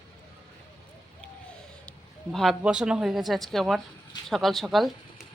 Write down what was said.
ভাত বসানো হয়ে গেছে আজকে আমার সকাল সকাল।